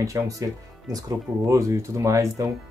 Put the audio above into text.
É um ser inescrupuloso e tudo mais, então.